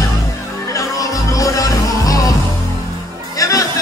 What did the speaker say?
Me don't know what me woulda do. You know.